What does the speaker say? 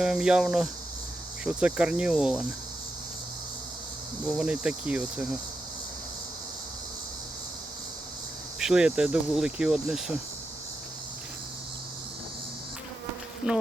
Явно, що це карніолан. Бо вони такі оце. Пішли, я тебе до вуликів однесу. Ну,